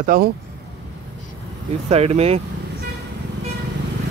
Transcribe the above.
हूँ इस साइड में।